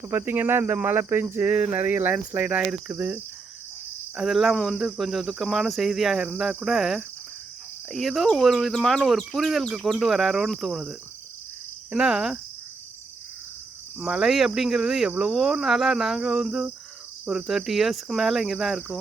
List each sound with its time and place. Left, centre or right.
0.1 s cricket: right
2.4 s cricket: right
4.1 s cricket: centre
4.5 s cricket: centre
4.9 s cricket: centre
11.9 s speech: centre
14.0 s speech: centre
14.3 s speech: centre
17.2 s cricket: centre